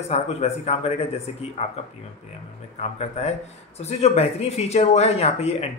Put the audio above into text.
सारा कुछ वैसे ही काम करेगा जैसे कि आपका प्रीमियम प्लेयर में काम करता है। सबसे जो बेहतरीन फीचर वो है यहाँ पे ये।